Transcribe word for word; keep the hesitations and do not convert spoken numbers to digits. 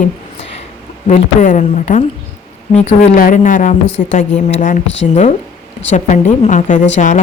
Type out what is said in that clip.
వెళ్ళిపోయారనమాట. మీకు వీళ్ళు ఆడిన రాముడు సీత గేమ్ ఎలా అనిపించిందో చెప్పండి. మాకైతే చాలా.